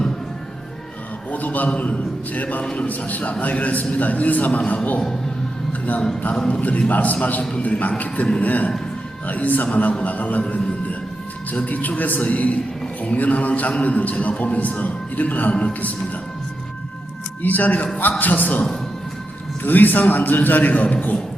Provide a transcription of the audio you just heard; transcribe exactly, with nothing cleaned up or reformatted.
어, 모두 발언을, 제 발언을 사실 안 하기로 했습니다. 인사만 하고 그냥 다른 분들이 말씀하실 분들이 많기 때문에 어, 인사만 하고 나가려고 그랬는데 저 뒤쪽에서 이 공연하는 장면을 제가 보면서 이런 걸 하나 느꼈습니다. 이 자리가 꽉 차서 더 이상 앉을 자리가 없고.